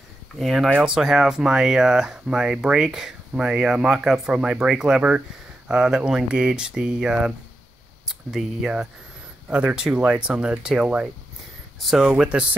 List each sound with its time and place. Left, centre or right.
0.4 s speech: centre
9.5 s speech: centre
11.8 s speech: centre
12.1 s speech: centre